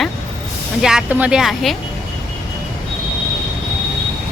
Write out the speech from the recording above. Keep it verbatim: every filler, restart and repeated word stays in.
म्हणजे आतमध्ये आहे.